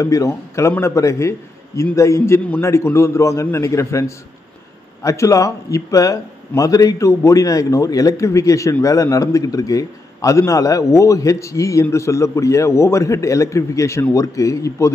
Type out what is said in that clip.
கிளம்பிரும். கிளம்புன பிறகு இந்த இன்ஜின் முன்னாடி கொண்டு வந்துருவாங்கன்னு நினைக்கிறேன் ஃப்ரெண்ட்ஸ். ஆக்சுவலாக இப்போ மதுரை டு போடிநாயக்கனூர் எலக்ட்ரிஃபிகேஷன் வேலை நடந்துக்கிட்டு இருக்கு. அதனால OHE என்று சொல்லக்கூடிய overhead electrification work இப்போது.